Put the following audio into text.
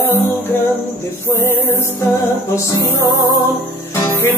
Tan grande fue esta pasión que